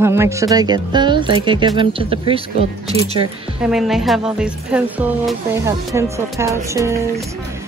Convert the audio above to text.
I'm like, should I get those? I could give them to the preschool teacher. I mean, they have all these pencils. They have pencil pouches.